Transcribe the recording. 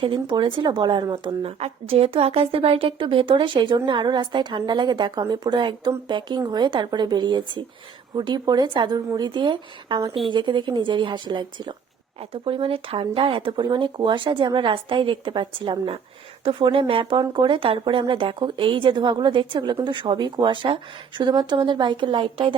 সেদিন পড়েছিল বলার মতন না। আর যেহেতু আকাশদের বাড়িটা একটু ভেতরে, সেই জন্য আরো রাস্তায় ঠান্ডা লাগে। দেখো আমি পুরো একদম প্যাকিং হয়ে তারপরে বেরিয়েছি, হুডি পরে চাদর মুড়ি দিয়ে। আমাকে নিজেকে দেখে নিজেরই হাসি লাগছিল। এত পরিমাণে ঠান্ডা আর এত পরিমাণে কুয়াশা যে আমরা রাস্তায় দেখতে পাচ্ছিলাম না। তো ফোনে ম্যাপ অন করে তারপরে আমরা দেখো এই যে ধোঁয়াগুলো দেখছি, ওগুলো কিন্তু সবই কুয়াশা, শুধুমাত্র আমাদের বাইকের লাইটটাই।